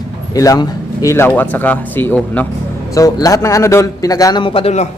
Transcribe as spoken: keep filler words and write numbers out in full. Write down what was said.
Ilang ilaw at saka C O, no? So lahat ng ano dol, pinagana mo pa dol, no?